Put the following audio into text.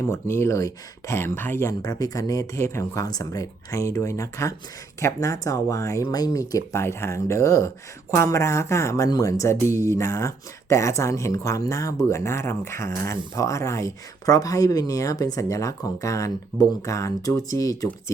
หมดนี่เลย แถมผ้ายันพระพิฆเนศเทพแห่งความสำเร็จให้ด้วยนะคะ แคปหน้าจอไว้ไม่มีเก็บปลายทางเด้อ ความรักอ่ะมันเหมือนจะดีนะ แต่อาจารย์เห็นความน่าเบื่อน่ารำคาญ เพราะอะไร เพราะไพ่ใบนี้เป็นสัญลักษณ์ของการบงการจู้จี้จุกจิก